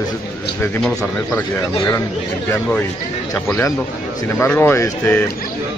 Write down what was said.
Les dimos los arnés para que anduvieran limpiando y chapoleando. Sin embargo,